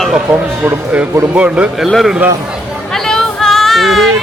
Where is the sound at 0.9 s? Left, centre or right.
Centre.